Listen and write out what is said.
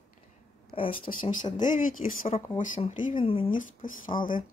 179 і 48 гривень мені списали.